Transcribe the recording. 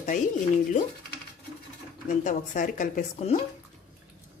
ఈ నీళ్ళు ఇదంతా ఒకసారి కలిపేసుకుందాం.